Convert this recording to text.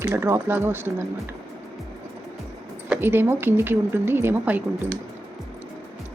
ఇలా డ్రాప్ లాగా వస్తుంది అనమాట. ఇదేమో కిందికి ఉంటుంది, ఇదేమో పైకి ఉంటుంది.